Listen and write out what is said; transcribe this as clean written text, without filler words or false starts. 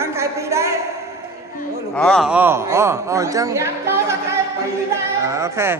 ខែ2ដែរ។ អូអញ្ចឹង OK។